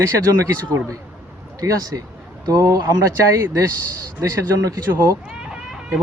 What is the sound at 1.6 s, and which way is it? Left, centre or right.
Speech, right.